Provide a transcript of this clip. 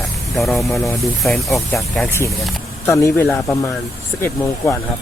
เดี๋ยวเรามารอดูแฟนออกจากการฉีดกัน ตอนนี้เวลาประมาณ 11 โมงกว่านะครับ